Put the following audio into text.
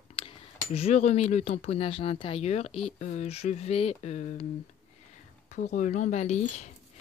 Je remets le tamponnage à l'intérieur et je vais, pour l'emballer,